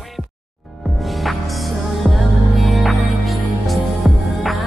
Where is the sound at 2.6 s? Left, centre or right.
Centre.